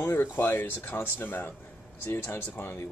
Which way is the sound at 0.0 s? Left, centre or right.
Left.